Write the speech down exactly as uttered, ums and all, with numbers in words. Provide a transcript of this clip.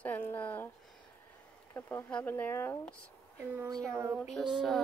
And uh, a couple of habaneros. And so we'll just uh,